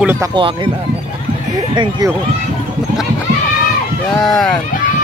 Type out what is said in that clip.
Pulot ako akin. Thank you. Yan.